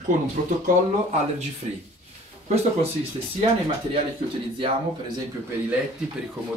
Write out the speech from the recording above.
Con un protocollo allergy free. Questo consiste sia nei materiali che utilizziamo, per esempio per i letti, per i comodini,